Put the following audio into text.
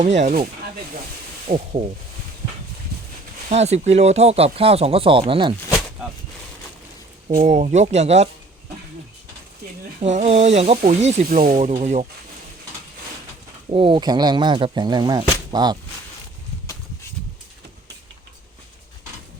ไม่ใช่เหรอลูก 50ครับ โอ้โห50 กิโลเท่ากับข้าวสองกระสอบนั้นน่ะ ครับ โอ้ยกอย่างก็ กิน เอออย่างก็ปุ๋ย20 โลดูเขายก โอ้แข็งแรงมากครับแข็งแรงมากปาก